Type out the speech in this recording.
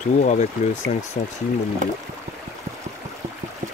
Tour avec le 5 centimes au milieu.